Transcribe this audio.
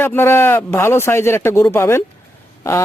আপনারা ভালো সাইজের একটা গরু পাবেন।